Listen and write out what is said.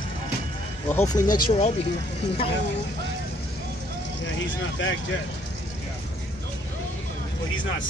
Well, hopefully next year I'll be here. Yeah, he's not back yet. Yeah. Well, he's not.